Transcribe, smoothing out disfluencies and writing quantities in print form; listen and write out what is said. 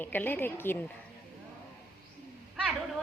ก็เลยได้กิน มาดูดู